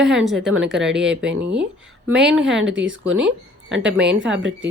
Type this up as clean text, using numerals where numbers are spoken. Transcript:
Hands అయితే మనకి ready అయిపోయినాయి. మెయిన్ హ్యాండ్ తీసుకొని, అంటే మెయిన్ ఫ్యాబ్రిక్.